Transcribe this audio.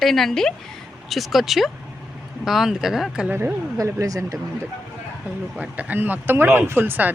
అండి, చూసుకోవచ్చు. బాగుంది కదా కలర్, భలే ప్లెజెంట్గా ఉంది పల్లు పార్ట్. అండ్ మొత్తం కూడా మనకి ఫుల్ సారీ.